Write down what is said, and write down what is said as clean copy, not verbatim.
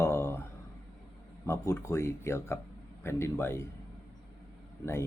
มาพูดคุยเกี่ยวกับแผ่นดินไหว ใน